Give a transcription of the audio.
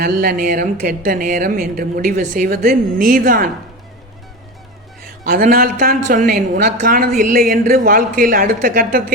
நல்ல நேரம் கெட்ட நேரம் என்று முடிவு செய்வது நீதான். அதனால் தான் சொன்னேன், உனக்கானது இல்லை என்று வாழ்க்கையில் அடுத்த கட்டத்தை.